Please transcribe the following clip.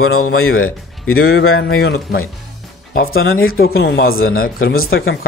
Abone olmayı ve videoyu beğenmeyi unutmayın. Haftanın ilk dokunulmazlığını kırmızı takım